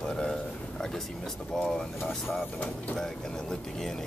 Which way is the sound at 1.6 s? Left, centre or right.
Centre.